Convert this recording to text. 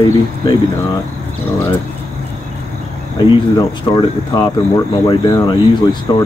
Maybe, maybe not. I don't know. I usually don't start at the top and work my way down. I usually start